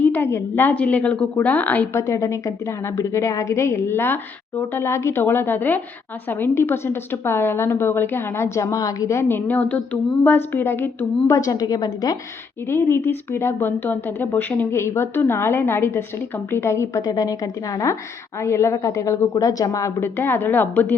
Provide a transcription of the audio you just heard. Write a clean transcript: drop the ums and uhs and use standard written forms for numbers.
ಕಂಪ್ಲೀಟಾಗಿ ಎಲ್ಲ ಜಿಲ್ಲೆಗಳಿಗೂ ಕೂಡ ಆ 22ನೇ ಕಂತಿನ ಹಣ ಬಿಡುಗಡೆ ಆಗಿದೆ. ಎಲ್ಲ ಟೋಟಲಾಗಿ ತೊಗೊಳ್ಳೋದಾದರೆ 70% ಅಷ್ಟು ಫಲಾನುಭವಿಗಳಿಗೆ ಹಣ ಜಮಾ ಆಗಿದೆ. ನಿನ್ನೆ ಅಂತೂ ತುಂಬ ಸ್ಪೀಡಾಗಿ ತುಂಬ ಜನರಿಗೆ ಬಂದಿದೆ. ಇದೇ ರೀತಿ ಸ್ಪೀಡಾಗಿ ಬಂತು ಅಂತಂದರೆ ಬಹುಶಃ ನಿಮಗೆ ಇವತ್ತು, ನಾಳೆ, ನಾಡಿದ್ದಷ್ಟರಲ್ಲಿ ಕಂಪ್ಲೀಟಾಗಿ 22ನೇ ಕಂತಿನ ಹಣ ಎಲ್ಲರ ಖಾತೆಗಳಿಗೂ ಕೂಡ ಜಮಾ ಆಗಿಬಿಡುತ್ತೆ. ಅದರಲ್ಲೂ ಹಬ್ಬದ ದಿನ.